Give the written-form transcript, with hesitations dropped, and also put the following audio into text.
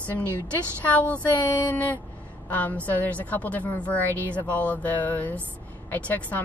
Some new dish towels in. So there's a couple different varieties of all of those. I took some.